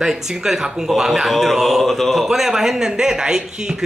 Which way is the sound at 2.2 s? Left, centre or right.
Centre.